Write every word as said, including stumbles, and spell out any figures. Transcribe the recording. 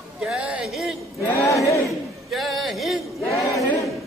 Jai Hind, Jai Hind, Jai Hind, Jai Hind.